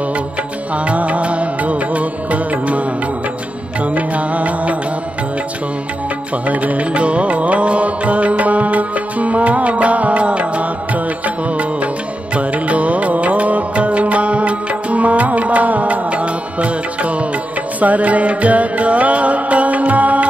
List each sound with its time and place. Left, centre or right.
0.8 s music: right
3.8 s music: right
6.4 s music: right